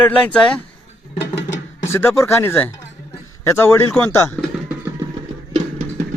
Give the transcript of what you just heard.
लाईनचा आहे, सिद्धापूर खाणीचा आहे. याचा वडील कोणता?